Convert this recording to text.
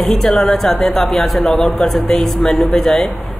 नहीं चलाना चाहते हैं तो आप यहाँ से लॉग आउट कर सकते हैं। इस मेन्यू पे जाएं।